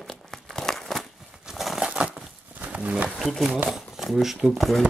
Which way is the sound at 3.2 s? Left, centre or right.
Centre.